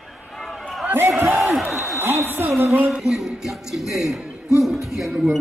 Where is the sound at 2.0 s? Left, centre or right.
Right.